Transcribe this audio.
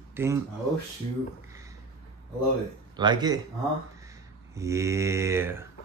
Ding. Oh shoot. I love it. Like it? Uh-huh. Yeah.